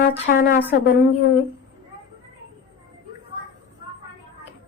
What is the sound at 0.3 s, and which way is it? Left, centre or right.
Speech, left.